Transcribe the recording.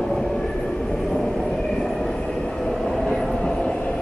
(no speech)